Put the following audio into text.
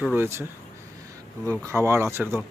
রয়েছে, খাবার আছে।